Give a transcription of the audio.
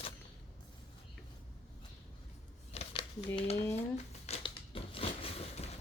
Then,